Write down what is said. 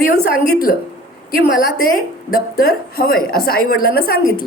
येऊन सांगितलं की मला ते दप्तर हवंय असं आई वडिलांना सांगितलं.